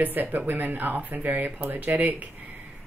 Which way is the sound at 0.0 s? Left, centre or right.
Right.